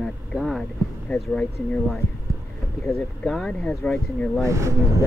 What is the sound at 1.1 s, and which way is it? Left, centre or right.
Speech, centre.